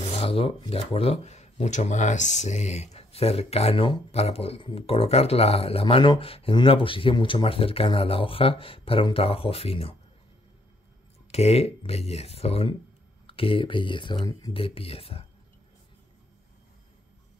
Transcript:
Lado, ¿de acuerdo? Mucho más cercano para poder colocar la mano en una posición mucho más cercana a la hoja para un trabajo fino. Qué bellezón de pieza.